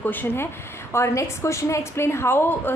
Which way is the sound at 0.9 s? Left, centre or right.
Left.